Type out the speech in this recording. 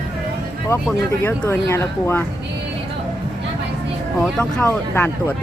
เพราะว่าคนมันจะเยอะเกินไงเรากลัว อ๋อต้องเข้าด่านตรวจ